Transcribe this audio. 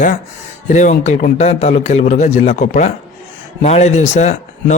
ಹಿರೇವಂಕಲಕುಂಟ, ತಾಲೂಕು ಯಲಬುರ್ಗಾ, ಜಿಲ್ಲಾ ಕೊಪ್ಪಳ. ನಾಳೆ ದಿವಸ.